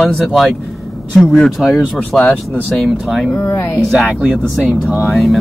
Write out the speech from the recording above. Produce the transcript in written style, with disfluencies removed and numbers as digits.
Ones that like two rear tires were slashed in the same time, exactly at the same time.